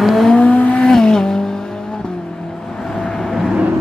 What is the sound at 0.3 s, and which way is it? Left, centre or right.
Vehicle, left.